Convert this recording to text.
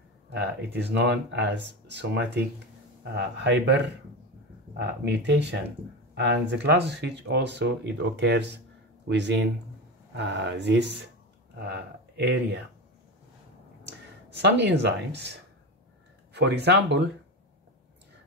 It is known as somatic hypermutation, and the class switch also it occurs within this area. Some enzymes, for example,